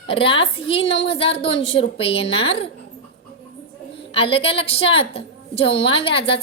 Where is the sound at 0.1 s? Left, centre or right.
Left.